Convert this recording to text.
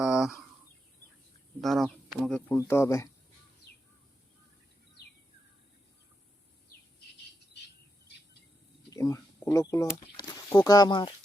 দাঁড়াও, তোমাকে খুলতে হবে। কুলো কুলো কোকা আমার।